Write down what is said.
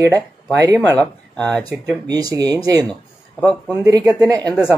പരിമളം ചുറ്റും വീശുകയും ചെയ്യുന്നു. അപ്പോൾ കുന്തിരിക്കത്തിന് എന്ത്?